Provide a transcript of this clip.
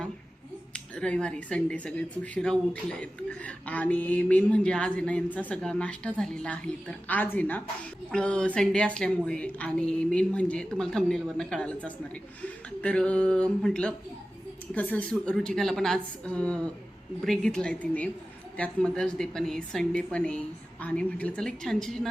रविवारी संडे सगळेच उशिरा उठलेत आणि मेन म्हणजे आज आहे ना यांचा सगळा नाश्ता झालेला आहे. तर आज आहे ना संडे असल्यामुळे आणि मेन म्हणजे तुम्हाला थंबनेलवरनं कळालंच असणार आहे. तर म्हटलं कसं रुचिकाला पण आज ब्रेक घेतला आहे तिने, त्यात मदर्स डे पण आहे, संडे पण आहे आणि म्हटलं चला एक छानशी ना.